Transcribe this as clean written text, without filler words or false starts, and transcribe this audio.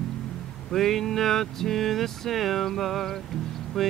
Wading out to the sandbar.